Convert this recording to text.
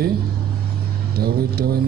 Tawe, tawe.